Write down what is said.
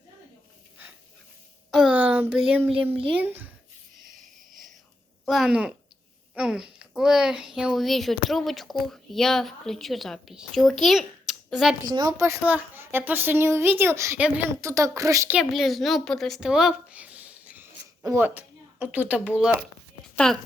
А, блин, блин, блин. Ладно. Ну, коли я увижу трубочку, я включу запись. Чуваки, запись снова пошла. Я просто не увидел. Я, блин, тут кружки, блин, снова подоставал. Вот. Вот тут было. Так.